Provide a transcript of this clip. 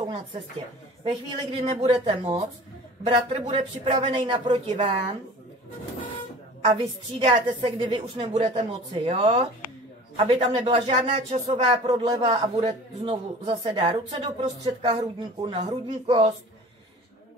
Na cestě. Ve chvíli, kdy nebudete moc, bratr bude připravený naproti vám a vystřídáte se, kdy vy už nebudete moci, jo? Aby tam nebyla žádná časová prodleva a bude znovu zase dá ruce do prostředka hrudníku na hrudní kost.